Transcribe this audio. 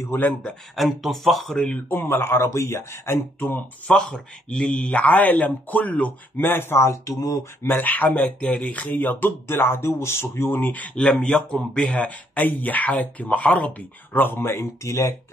هولندا، أنتم فخر للأمة العربية، أنتم فخر للعالم كله. ما فعلتموه ملحمة تاريخية ضد العدو الصهيوني لم يقم بها أي حاكم عربي رغم امتلاك.